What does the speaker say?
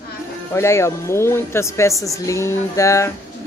Olha aí, ó, muitas peças lindas.